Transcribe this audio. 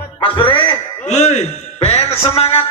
Mas Bre, Woi, ben semangat.